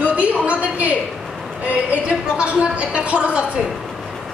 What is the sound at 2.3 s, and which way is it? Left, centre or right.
A woman's voice, right.